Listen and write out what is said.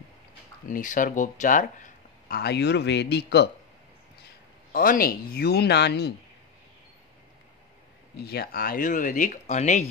નિસર્ગોપચાર, આયુર્વેદિક અને યુનાની, આયુર્વેદિક અને.